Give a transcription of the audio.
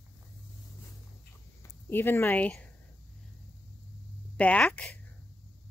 Even my back.